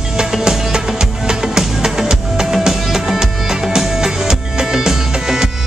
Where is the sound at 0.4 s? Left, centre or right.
Centre.